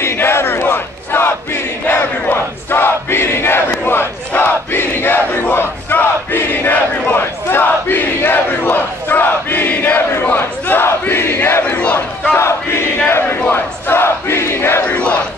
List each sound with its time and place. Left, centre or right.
0.0 s battle cry: left
4.4 s crowd: left
10.2 s battle cry: left
11.6 s battle cry: left
12.4 s battle cry: left
14.9 s battle cry: left